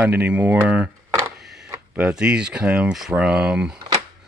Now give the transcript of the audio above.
Anymore, but these come from